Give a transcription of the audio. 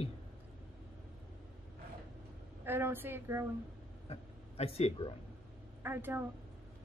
I don't see it growing. I see it growing. I don't.